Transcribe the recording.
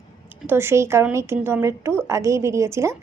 তো সেই কারণেই কিন্তু আমরা একটু আগেই বেরিয়েছিলাম।